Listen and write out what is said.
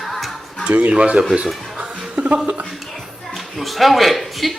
조용히 좀 하세요, 옆에서. 요 새우에 키.